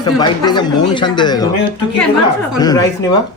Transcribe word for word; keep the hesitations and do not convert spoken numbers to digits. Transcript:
একটা বাইট দেখে মন শান্তি হয়ে গেল। তুমি একটু কি করবা, রাইস নেবা।